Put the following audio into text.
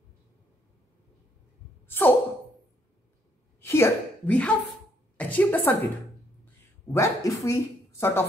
So here we have achieved a circuit where if we sort of